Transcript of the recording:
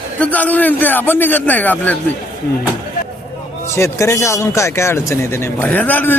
तर चांगलं निघते, आपण निघत नाही का आपल्यात बी? शेतकऱ्याच्या अजून काय काय अडचणी येते नेमक्या? बऱ्याच अडचणी.